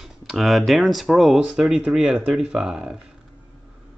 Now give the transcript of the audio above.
Darren Sproles, 33 out of 35.